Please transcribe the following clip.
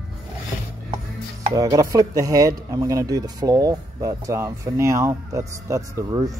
So I've got to flip the head and we're going to do the floor, but for now, that's the roof.